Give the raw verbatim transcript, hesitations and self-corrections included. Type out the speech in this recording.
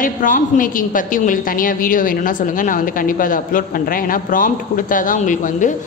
மாதிரி prompt making பற்றி உங்களுக்கு தனியாக வீடியோ வேணும்னா சொல்லுங்கள், நான் வந்து கண்டிப்பாக அதை அப்லோட் பண்ணுறேன். ஏன்னா ப்ராம்ப்ட் கொடுத்தா தான் உங்களுக்கு வந்து.